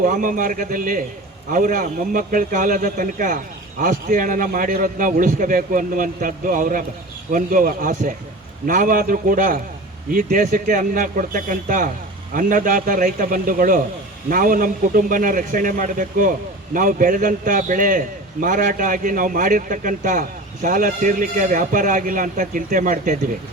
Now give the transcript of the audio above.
ವಾಮ ಮಾರ್ಗದಲ್ಲಿ ಅವರ ಮೊಮ್ಮಕ್ಕಳ ಕಾಲದ ತನಕ ಆಸ್ತಿ ಹಣನ ಮಾಡಿರೋದನ್ನ ಉಳಿಸ್ಕೋಬೇಕು ಅನ್ನುವಂಥದ್ದು ಅವರ ಒಂದು ಆಸೆ. ನಾವಾದರೂ ಕೂಡ ಈ ದೇಶಕ್ಕೆ ಅನ್ನ ಕೊಡ್ತಕ್ಕಂಥ ಅನ್ನದಾತ ರೈತ ಬಂಧುಗಳು, ನಾವು ನಮ್ಮ ಕುಟುಂಬನ ರಕ್ಷಣೆ ಮಾಡಬೇಕು. ನಾವು ಬೆಳೆದಂಥ ಬೆಳೆ ಮಾರಾಟ ಆಗಿ ನಾವು ಮಾಡಿರ್ತಕ್ಕಂಥ ಸಾಲ ತೀರ್ಲಿಕ್ಕೆ ವ್ಯಾಪಾರ ಆಗಿಲ್ಲ ಅಂತ ಚಿಂತೆ ಮಾಡ್ತಾ ಇದ್ವಿ.